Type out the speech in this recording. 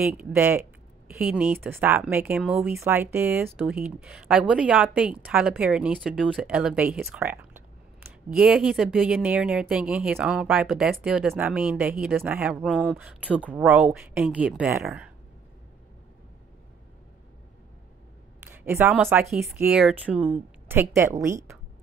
Think that he needs to stop making movies like this? Do he, like, what do y'all think Tyler Perry needs to do to elevate his craft? Yeah, he's a billionaire and everything in his own right, but that still does not mean that he does not have room to grow and get better. It's almost like he's scared to take that leap.